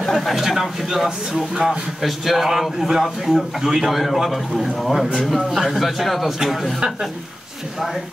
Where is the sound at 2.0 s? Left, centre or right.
Centre.